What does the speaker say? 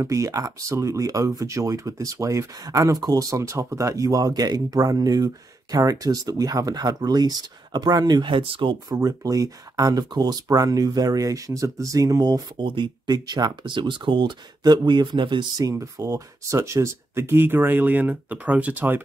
Be absolutely overjoyed with this wave. And of course, on top of that, you are getting brand new characters that we haven't had released, a brand new head sculpt for Ripley, and of course brand new variations of the Xenomorph, or the Big Chap as it was called, that we have never seen before, such as the Giger alien, the prototype.